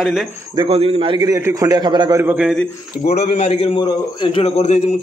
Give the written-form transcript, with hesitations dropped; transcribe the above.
ମାରିଲେ ଦେଖନ୍ତୁ, ଏମିତି ମାରିକିରି ଏଠି ଖଣ୍ଡିଆ ଖାବରା କରି ପକେଇଛନ୍ତି। ଗୋଡ଼ ବି ମାରିକିରି ମୋର ଏଞ୍ଚୁଳ କରିଦେଇଛନ୍ତି। ମୁଁ।